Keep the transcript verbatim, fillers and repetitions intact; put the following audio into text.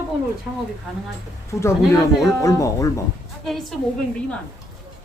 자본으로 창업이 가능하죠. 투자본이라면 얼, 얼마 얼마? 예, 있으면 오백 미만.